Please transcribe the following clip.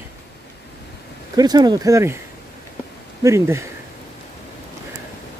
그렇지 않아도 페달이 느린데.